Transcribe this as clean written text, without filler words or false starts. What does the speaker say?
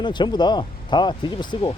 전부 다 뒤집어 쓰고.